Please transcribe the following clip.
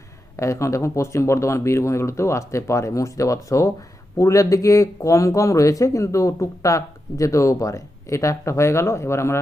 এখন দেখুন পশ্চিম বর্ধমান, বীরভূম এগুলোতেও আসতে পারে। মুর্শিদাবাদ সহ পুরুলিয়ার দিকে কম কম রয়েছে, কিন্তু টুকটাক যেতেও পারে। এটা একটা হয়ে গেল। এবার আমরা